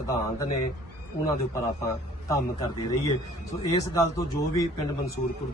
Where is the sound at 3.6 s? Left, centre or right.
Centre.